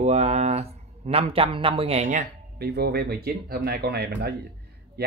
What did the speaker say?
550 ngàn nha. Vivo V19 hôm nay con này mình đã giá.